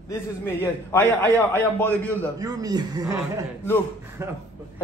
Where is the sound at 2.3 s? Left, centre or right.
Centre.